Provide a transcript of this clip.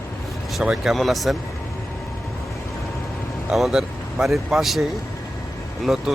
সবাই কেমন আছেন? আমাদের বাড়ির পাশেই নতুন।